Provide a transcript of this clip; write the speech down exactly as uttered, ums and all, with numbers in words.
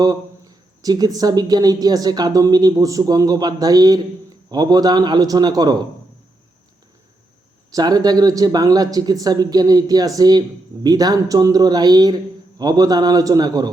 চিকিৎসা বিজ্ঞানের ইতিহাসে কাদম্বিনী বসু গঙ্গোপাধ্যায়ের অবদান আলোচনা করো। চারের দাগে রয়েছে বাংলা চিকিৎসা বিজ্ঞানের ইতিহাসে বিধানচন্দ্র রায়ের অবদান আলোচনা করো।